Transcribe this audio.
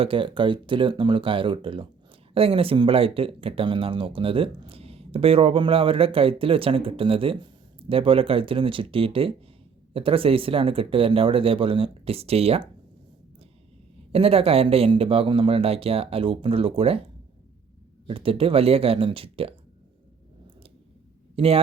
ഒക്കെ കഴുത്തിൽ നമ്മൾ കയറ് കിട്ടുമല്ലോ, അതെങ്ങനെ സിമ്പിളായിട്ട് കെട്ടാമെന്നാണ് നോക്കുന്നത്. ഇപ്പോൾ ഈ റോപ്പ് നമ്മൾ അവരുടെ കഴുത്തിൽ വെച്ചാണ് കെട്ടുന്നത്. ഇതേപോലെ കഴുത്തിലൊന്ന് ചുറ്റിയിട്ട് എത്ര സൈസിലാണ് കെട്ട് വരേണ്ടത് അവിടെ ഇതേപോലെ ഒന്ന് ട്വിസ്റ്റ് ചെയ്യുക. എന്നിട്ട് ആ കയറിന്റെ എൻഡ് ഭാഗം നമ്മൾ ഉണ്ടാക്കിയ ആ ലൂപ്പിന്റെ ഉള്ളിൽ കൂടെ എടുത്തിട്ട് വലിയ കയറിനൊന്ന് ചുറ്റുക. ഇനി ആ